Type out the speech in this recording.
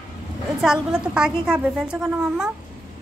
ওই চালগুলো তো পাখি খাবে, ফেলছো কেন মাম্মা?